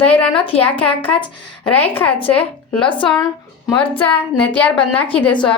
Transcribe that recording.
સુધાર્યા નથી, આખે આખા જ રાખ્યા છે. લસણ, મરચાં ને ત્યારબાદ નાખી દેશું.